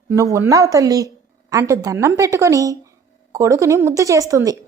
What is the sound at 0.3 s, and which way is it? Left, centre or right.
A woman's voice, centre.